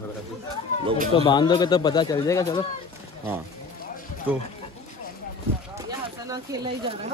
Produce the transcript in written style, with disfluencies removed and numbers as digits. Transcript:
तो बांधोगे तो पता चल जाएगा। चलो हाँ तो। अकेला ही जा रहा।